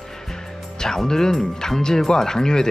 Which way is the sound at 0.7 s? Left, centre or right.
Centre.